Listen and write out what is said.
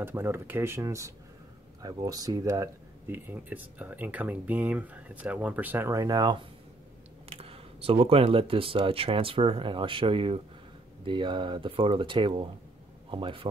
To my notifications, I will see that it's incoming beam. It's at 1% right now. So we'll go ahead and let this transfer, and I'll show you the photo of the table on my phone.